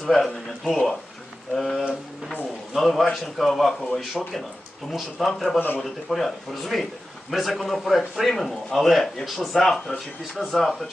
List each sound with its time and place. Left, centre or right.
0.0 s speech: centre
5.5 s speech: left
5.8 s speech: centre